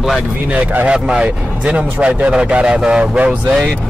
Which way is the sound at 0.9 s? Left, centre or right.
Centre.